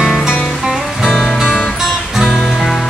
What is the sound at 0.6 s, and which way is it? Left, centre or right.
Music, centre.